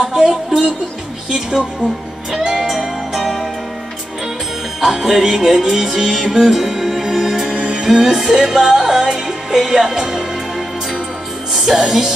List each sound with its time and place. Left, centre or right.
0.0 s music: centre
0.5 s speech: right
2.4 s music: centre
4.7 s music: centre
7.5 s music: right
7.8 s music: centre
11.5 s music: centre